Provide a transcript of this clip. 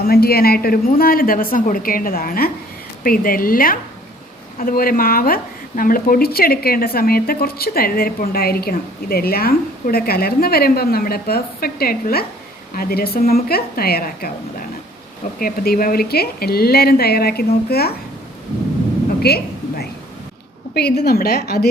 Ferment ചെയ്യാനായിട്ടൊരു 3-4 ദിവസം കൊടുക്കേണ്ടതാണ്. അപ്പോൾ ഇതെല്ലാം അതുപോലെ മാവ് നമ്മൾ പൊടിച്ചെടുക്കേണ്ട സമയത്ത് കുറച്ച് തരിതരിപ്പുണ്ടായിരിക്കണം. ഇതെല്ലാം കൂടെ കലർന്ന് വരുമ്പം നമ്മുടെ പെർഫെക്റ്റ് ആയിട്ടുള്ള അതിരസം നമുക്ക് തയ്യാറാക്കാവുന്നതാണ്. ഓക്കെ, അപ്പോൾ ദീപാവലിക്ക് എല്ലാവരും തയ്യാറാക്കി നോക്കുക. Okay, bye. അപ്പോൾ ഇത് നമ്മുടെ